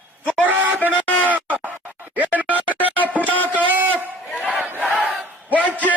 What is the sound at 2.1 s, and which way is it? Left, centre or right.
Music, right.